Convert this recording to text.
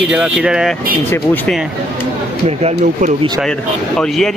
की जगह किधर है, इनसे पूछते हैं, मेरे ख्याल में ऊपर होगी शायद। और ये।